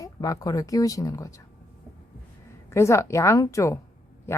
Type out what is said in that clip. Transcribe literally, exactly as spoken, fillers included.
마커를 끼우시는 거죠. 그래서 양쪽.